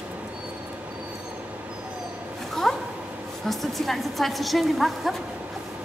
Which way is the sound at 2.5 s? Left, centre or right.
Centre.